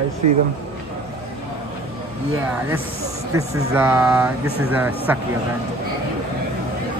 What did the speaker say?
I see them. Yeah, this is a sucky event.